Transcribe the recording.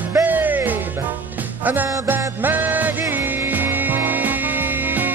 Babe, now that Maggie.